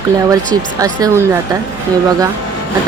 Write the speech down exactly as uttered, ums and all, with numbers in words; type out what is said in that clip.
सुकल्यावर चिप्स असे होऊन जातात. हे बघा. आता.